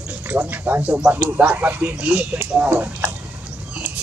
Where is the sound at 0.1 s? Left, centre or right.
Right.